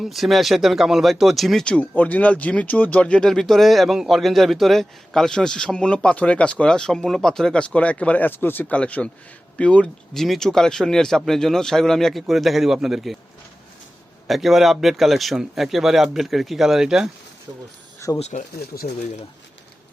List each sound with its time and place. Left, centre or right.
0.0 s a man's voice: centre
1.6 s speech: centre
8.7 s a man's voice: centre
14.3 s a man's voice: centre
18.0 s speech: left